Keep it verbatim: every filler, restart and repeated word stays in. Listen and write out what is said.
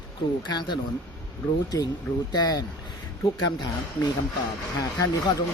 ครูข้างถนน รู้จริง รู้แจ้ง ทุกคำถามมีคำตอบ หากท่านมีข้อสง